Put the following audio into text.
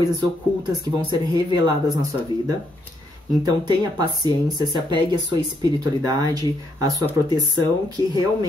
Coisas ocultas que vão ser reveladas na sua vida. Então tenha paciência, se apegue à sua espiritualidade, à sua proteção, que realmente